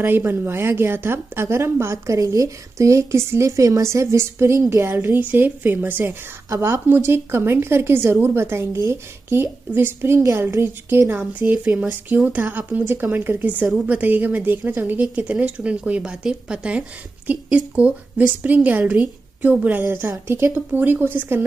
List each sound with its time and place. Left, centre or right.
0.0 s a woman's voice: right